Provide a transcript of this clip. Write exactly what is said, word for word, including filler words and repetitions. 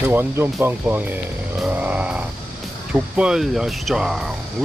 완전 빵빵해. 와, 족발 야시장.